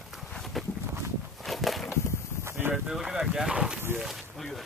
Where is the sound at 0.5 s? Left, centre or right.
Centre.